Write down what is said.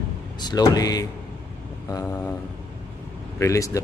Slowly release the